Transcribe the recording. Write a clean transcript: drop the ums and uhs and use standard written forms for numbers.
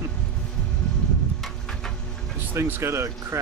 This thing's got a crack.